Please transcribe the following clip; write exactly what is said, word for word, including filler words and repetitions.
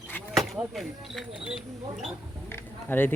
আর এদিকে।